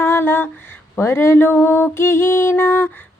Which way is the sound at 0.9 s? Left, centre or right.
Left.